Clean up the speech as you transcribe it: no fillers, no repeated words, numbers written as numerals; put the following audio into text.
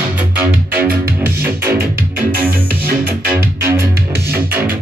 (no speech)